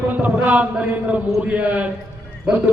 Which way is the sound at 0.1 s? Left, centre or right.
Right.